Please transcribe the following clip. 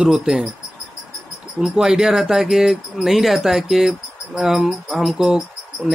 रोते हैं। उनको आइडिया रहता है कि नहीं रहता है कि हमको।